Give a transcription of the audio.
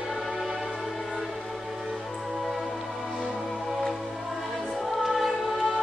(no speech)